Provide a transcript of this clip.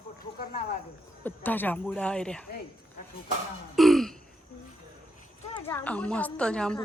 બધા જાંબુડા આવી રહ્યા. આ મસ્ત જાંબુ.